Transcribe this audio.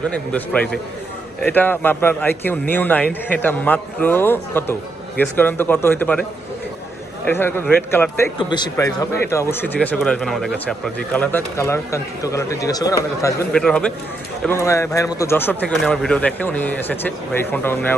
এবং বেস্ট প্রাইসে। এটা আপনার আইকিউ নিও 9, এটা মাত্র কত গেস করেন তো কত হতে পারে? এছাড়া রেড কালারটা একটু বেশি প্রাইস হবে, এটা অবশ্যই জিজ্ঞাসা করে আসবেন আমাদের কাছে। আপনার যে কালারটা, কালার কাঙ্ক্ষিত কালারটা জিজ্ঞাসা করে আমাদের কাছে আসবেন, বেটার হবে। এবং ভাইয়ের মতো যশোর থেকে উনি আমার ভিডিও দেখে, উনি এসেছে ভাই ফোনটা নেওয়ার।